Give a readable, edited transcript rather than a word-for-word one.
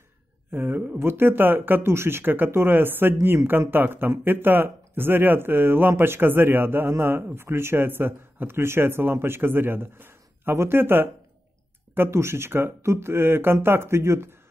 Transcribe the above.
Вот эта катушечка, которая с одним контактом, это заряд, лампочка заряда, она включается, отключается лампочка заряда. А вот эта катушечка, тут контакт идет.